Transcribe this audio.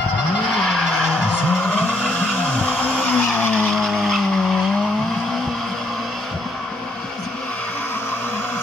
(no speech)